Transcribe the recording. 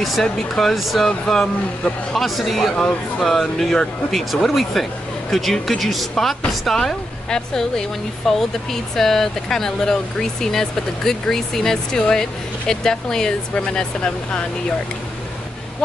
Said because of the paucity of New York pizza. What do we think? Could you spot the style? Absolutely. When you fold the pizza, the kind of little greasiness, but the good greasiness to it, it definitely is reminiscent of New York.